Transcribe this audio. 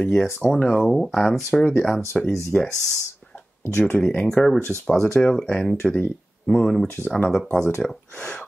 Yes or no answer. The answer is yes, due to the anchor, which is positive, and to the moon, which is another positive.